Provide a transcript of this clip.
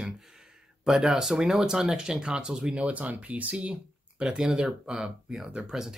But so we know it's on next-gen consoles. We know it's on PC. But at the end of their presentation,